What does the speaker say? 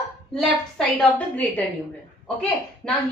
left side of the greater numeral. Okay. Now